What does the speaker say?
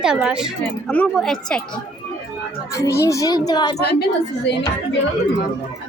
De var. Ama bu etek. Yeşil de var. Pembe nasıl Zeynep? Bir alalım mı?